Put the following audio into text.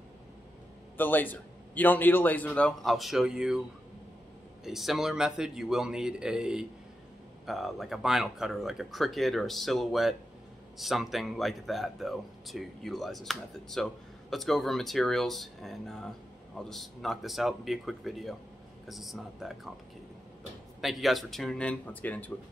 The laser. You don't need a laser though. I'll show you a similar method. You will need a like a vinyl cutter, like a Cricut or a Silhouette, something like that though, to utilize this method. So let's go over materials, and I'll just knock this out and be a quick video because it's not that complicated. But thank you guys for tuning in. Let's get into it.